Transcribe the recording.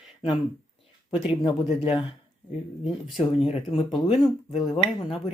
Нам потрібно буде для всього вінігрету. Ми половину виливаємо на буряк.